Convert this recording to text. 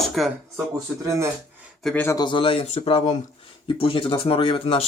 Troszkę soku z cytryny, wymieszam to z olejem, z przyprawą i później to nasmarujemy te nasze.